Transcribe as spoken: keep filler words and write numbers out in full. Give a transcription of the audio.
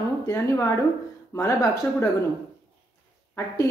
తిననివాడు మలభక్షకుడగును. అట్టి.